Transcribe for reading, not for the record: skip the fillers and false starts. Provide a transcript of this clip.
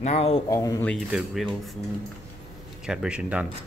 Now only the real full calibration done.